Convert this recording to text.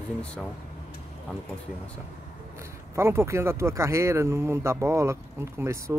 Vinição, lá no Confiança. Fala um pouquinho da tua carreira no mundo da bola, quando começou.